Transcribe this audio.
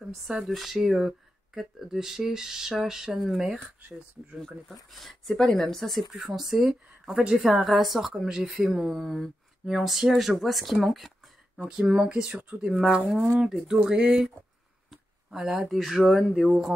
Comme ça, de chez Schachenmayr, je ne connais pas. C'est pas les mêmes, ça c'est plus foncé. En fait, j'ai fait un réassort comme j'ai fait mon nuancier. Je vois ce qui manque. Donc il me manquait surtout des marrons, des dorés, voilà, des jaunes, des oranges.